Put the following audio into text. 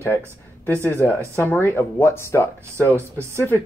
This is a summary of what stuck. So specifically,